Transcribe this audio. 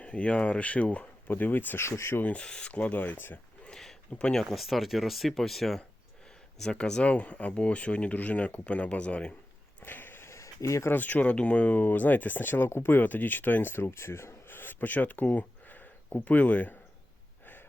Я вирішив подивитися, що він складається. Ну, понятно, стартер розсипався, заказав, або сьогодні дружина купить на базарі. І якраз вчора думаю, знаєте, спочатку купив, а тоді читаю інструкцію. Спочатку купили,